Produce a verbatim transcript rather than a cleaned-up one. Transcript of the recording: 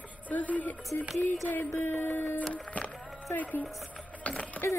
Boogie hit to D J Boo. Sorry, Pinks.